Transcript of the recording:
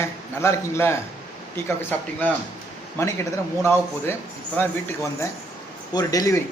நல்லா இருக்கீங்களா? Tea coffee சாப்பிட்டீங்களா? மணி கிட்டத்தட்ட 3 ஆக போகுது. இப்போ தான் வீட்டுக்கு வந்தேன். ஒரு டெலிவரி.